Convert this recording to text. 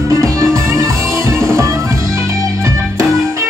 (no speech)